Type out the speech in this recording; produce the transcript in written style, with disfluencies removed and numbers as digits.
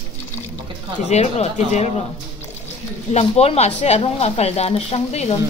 Ti zel rawh, ti zel rawh. Lang pawl mahse a rawng a kal dan a hrang daih lo.